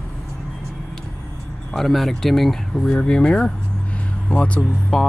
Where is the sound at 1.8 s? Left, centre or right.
Centre.